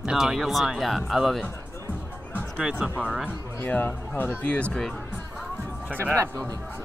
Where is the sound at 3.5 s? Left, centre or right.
Left.